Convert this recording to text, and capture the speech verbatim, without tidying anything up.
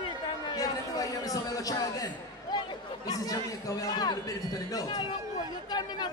Maybe they never hear me, so we're gonna try again. This is Jamaica, we are going to the benefit of the doubt.